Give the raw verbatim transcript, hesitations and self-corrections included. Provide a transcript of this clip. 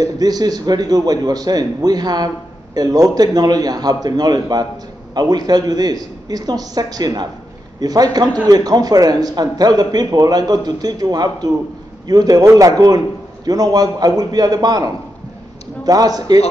This is very good what you are saying. We have a low technology and high technology, but I will tell you this, it's not sexy enough. If I come to a conference and tell the people I'm going to teach you how to use the old lagoon, you know what, I will be at the bottom. That's it.